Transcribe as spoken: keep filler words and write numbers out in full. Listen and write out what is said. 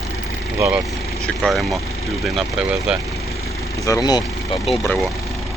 Зараз чекаємо, людина привезе зерно та добриво.